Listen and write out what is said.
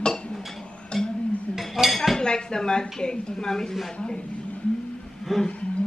Ontan likes the mud cake. Mommy's mud cake.